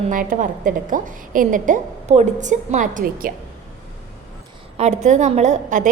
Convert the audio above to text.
നന്നായിട്ട് വറുത്തെടുക്കുക. എന്നിട്ട് പൊടിച്ച് മാറ്റി വയ്ക്കുക. അടുത്തത് നമ്മൾ അതേ.